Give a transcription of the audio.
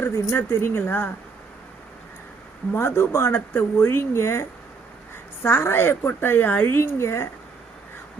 என்ன தெரியுங்களா? மதுபானத்தை ஒழிங்க, சாராய கொட்டாயை அழிங்க.